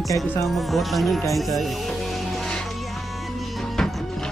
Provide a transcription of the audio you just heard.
Kahit isang magbuhat lang yun, kaya-kaya.